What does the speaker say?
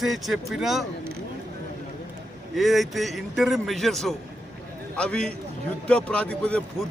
చెప్పిన ఏదైతే interim measures అవి యుద్ధ ప్రాతిపదిక పూర్తి.